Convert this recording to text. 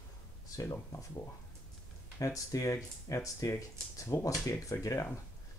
Se hur långt man får gå. Ett steg, ett steg, två steg för grön.